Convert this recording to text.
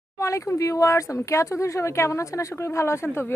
আসসালামু আলাইকুম ভিউয়ার্স, আমি কেয়া চৌধুরী। সবাই কেমন আছেন? আশা করি ভালো আছেন। তো।